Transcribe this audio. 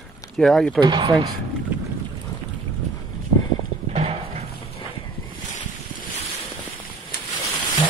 Yeah, out your boot, thanks.